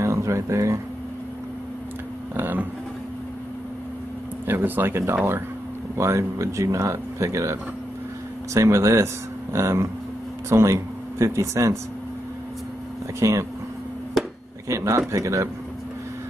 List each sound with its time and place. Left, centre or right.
0.0 s a sound: right
2.3 s vehicle: right
4.5 s speech: right
5.9 s speech: right
8.5 s speech: right
13.2 s speech: right
14.7 s speech: right